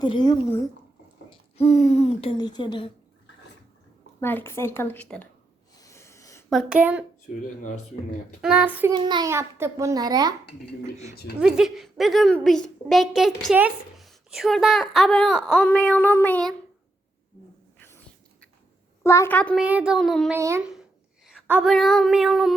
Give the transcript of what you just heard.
Tanıştırıyor mu? Tanıştırır. Belki seni tanıştırır. Bakın. Söyle, nar suyunla yaptık. Nar suyundan yaptık bunları. Bir gün bekleteceğiz. Bir gün bekleteceğiz. Şuradan abone olmayı unutmayın. Like atmayı da unutmayın. Abone olmayı unutmayın.